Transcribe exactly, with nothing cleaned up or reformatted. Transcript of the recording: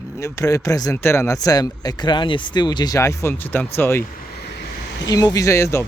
pre- prezentera na całym ekranie, z tyłu gdzieś iPhone czy tam co i, i mówi, że jest dobrze.